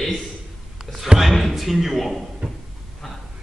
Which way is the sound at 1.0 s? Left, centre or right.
Centre.